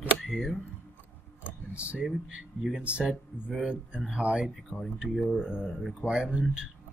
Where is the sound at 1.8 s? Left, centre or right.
Centre.